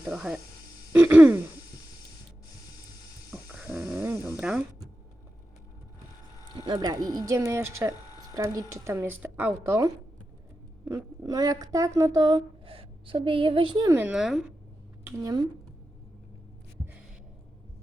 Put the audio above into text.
Trochę. Okej, dobra. Dobra, i idziemy jeszcze sprawdzić, czy tam jest auto. No jak tak, no to sobie je weźmiemy, no. Nie wiem.